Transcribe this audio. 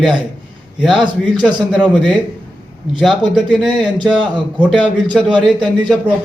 आहे. या विलच्या संदर्भामध्ये ज्या पद्धतीने यांच्या खोट्या विलच्याद्वारे त्यांनी ज्या